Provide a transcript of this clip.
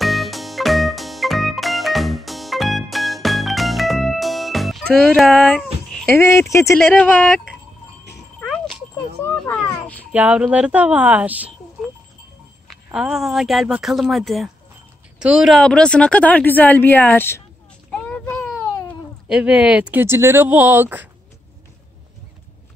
Tuğra. Evet, keçilere bak. Anne, şu keçiye bak. Yavruları da var. Aa, gel bakalım hadi. Tuğra, burası ne kadar güzel bir yer. Evet. Evet, keçilere bak.